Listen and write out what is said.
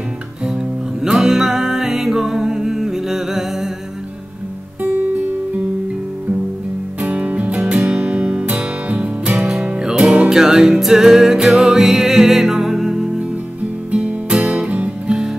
Om någon man en gång ville väl. Jag orkar inte gå igenom.